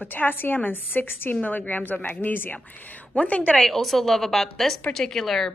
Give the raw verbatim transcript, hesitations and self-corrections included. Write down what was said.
Potassium and sixty milligrams of magnesium. One thing that I also love about this particular